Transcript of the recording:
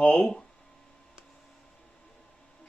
Ho.